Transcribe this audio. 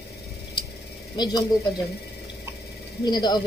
May jumbo pa dyan. Hindi na daw.